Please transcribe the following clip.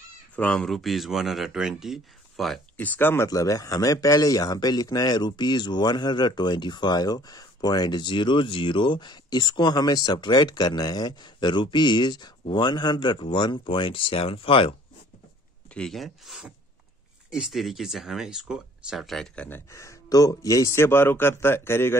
From ₹125। इसका मतलब है हमें पहले यहाँ पे लिखना है ₹125.00, इसको हमें सब्ट्रैक्ट करना है ₹101.75। ठीक है, इस तरीके से हमें इसको सब्ट्रैक्ट करना है। तो ये इससे बारो करेगा।